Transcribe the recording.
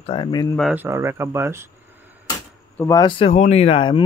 होता है, मेन बायस और बैकअप बायस। तो बायस से हो नहीं रहा है।